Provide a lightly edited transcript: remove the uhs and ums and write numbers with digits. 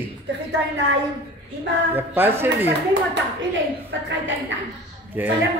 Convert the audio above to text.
פתחי את העיניים. אמא, יפה שלי. מצלמים אותך. הנה, היא פתחה את העיניים. כן. צלם.